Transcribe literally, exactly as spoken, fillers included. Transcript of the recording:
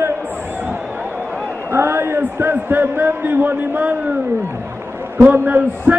Ahí está este mendigo animal con el